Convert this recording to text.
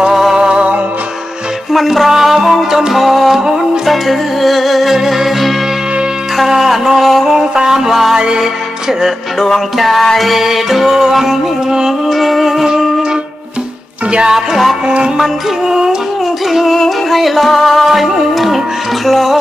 อง มันร้องจนหมอนสะเทือน ถ้าน้องตามวัยเจอดวงใจ ดวงนิ่ง อย่าผลักมันทิ้งทิ้งให้ลอย คลอ